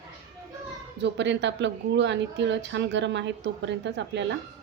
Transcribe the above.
जोपर्यंत आपलं गूळ आणि तीळ छान गरम आहेत तोपर्यंतच आपल्याला.